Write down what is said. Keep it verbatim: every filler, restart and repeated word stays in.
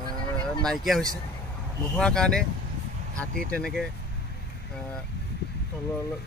নাইকিয়া হৈছে। নোহোৱাৰ কাৰণে হাতী তেনেকৈ তললৈ।